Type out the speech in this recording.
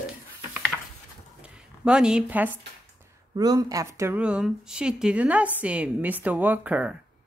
Bunny passed room after room. She did not see Mr. Walker.